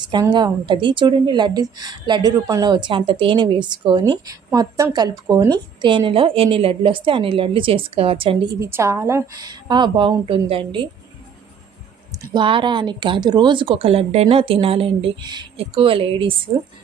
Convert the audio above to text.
ఇష్టంగా ఉంటుంది. చూడండి, లడ్డు లడ్డు రూపంలో వచ్చేంత తేనె వేసుకొని మొత్తం కలుపుకొని తేనెలో ఎన్ని లడ్లు వస్తే అన్ని లడ్లు చేసుకోవచ్చండి. ఇది చాలా బాగుంటుందండి. వారానికి కాదు, రోజుకు ఒక లడ్డైనా తినాలండి ఎక్కువ లేడీస్.